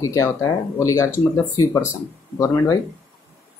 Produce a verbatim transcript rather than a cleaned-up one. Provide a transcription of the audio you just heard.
कि क्या होता है। ओलिगार्ची मतलब few person, government by.